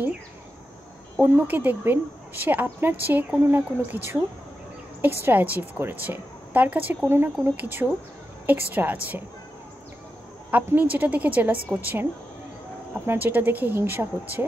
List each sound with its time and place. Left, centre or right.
1.1 s speech: right
10.5 s speech: right